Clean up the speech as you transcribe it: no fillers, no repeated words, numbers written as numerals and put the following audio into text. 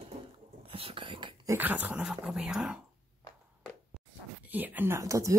Even kijken. Ik ga het gewoon even proberen. Ja, nou, dat wil.